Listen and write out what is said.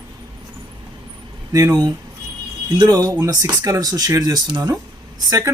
నేను ఇందులో ఉన్న 6 కలర్స్ షేర్ చేస్తున్నాను. సెకండ్.